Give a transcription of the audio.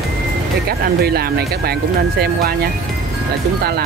Cái cách anh Huy làm này các bạn cũng nên xem qua nha. Là chúng ta làm.